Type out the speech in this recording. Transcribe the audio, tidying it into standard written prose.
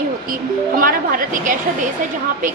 होती। हमारा भारत एक ऐसा देश है जहाँ पे।